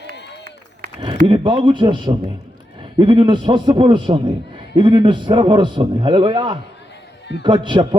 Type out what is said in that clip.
ఇది బాగు చేస్తుంది, ఇది నిన్ను స్వస్థపరుస్తుంది, ఇది నిన్ను స్థిరపరుస్తుంది. హల్లెలూయా. ఇంకా చెప్ప.